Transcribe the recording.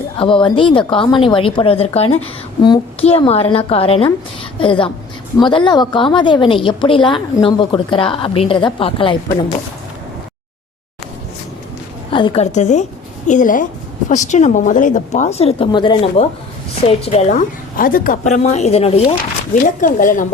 அவள் வந்து இந்த காமனை வழிபடுவதற்கான முக்கியமான காரணம் இதுதான். முதல்ல அவள் காமதேவனை எப்படிலாம் நோன்பு கொடுக்குறா அப்படின்றத பார்க்கலாம் இப்போ நம்ம. அதுக்கு அடுத்தது இதில் ஃபஸ்ட்டு நம்ம முதல்ல இந்த பாசுரத்தை முதல்ல நம்ம சேர்ச்சிடலாம். அதுக்கப்புறமா இதனுடைய விளக்கங்களை நம்ம.